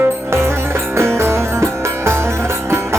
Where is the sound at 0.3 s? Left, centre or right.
Right.